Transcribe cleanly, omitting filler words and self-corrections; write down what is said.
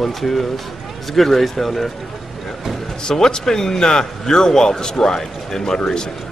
One too. It was a good race down there. Yeah. So what's been your wildest ride in mud racing?